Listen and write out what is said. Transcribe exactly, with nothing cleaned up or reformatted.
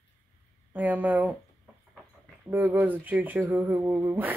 Ammo. Boo goes the choo choo hoo hoo woo woo.